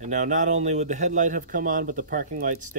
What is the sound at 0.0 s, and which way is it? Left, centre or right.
A man's voice, right.